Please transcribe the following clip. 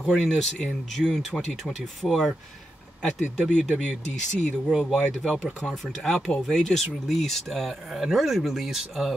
Recording this in June 2024 at the WWDC, the Worldwide Developer Conference, Apple, they just released an early release of